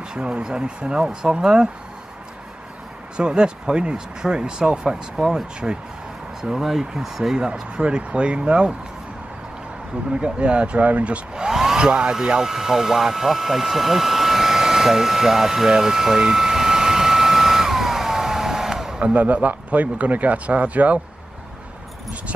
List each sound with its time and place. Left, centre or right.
0.1 s speech: centre
3.2 s speech: right
7.3 s speech: right
10.2 s a man's voice: right
11.3 s hair dryer: centre
11.8 s a sound: right
18.9 s a man's voice: right